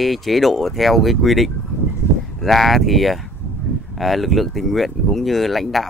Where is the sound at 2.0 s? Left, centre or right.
Left.